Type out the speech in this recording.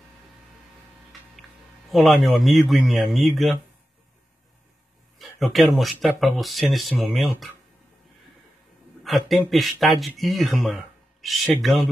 Olá, meu amigo e minha amiga. Eu quero mostrar para você nesse momento a tempestade Irma chegando.